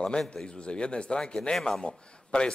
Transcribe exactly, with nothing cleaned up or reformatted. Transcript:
Parlamenta, izuzev jedne stranke, nemamo.